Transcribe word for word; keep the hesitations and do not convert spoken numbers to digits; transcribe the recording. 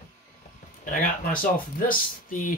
And I got myself this, the